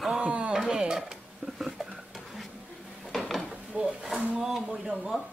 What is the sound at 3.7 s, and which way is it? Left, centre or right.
Speech, right.